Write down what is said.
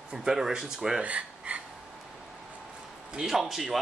From Federation Square. 你从喜欢。